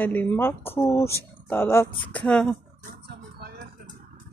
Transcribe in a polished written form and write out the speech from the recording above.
Էլի մաքուր տարածքը։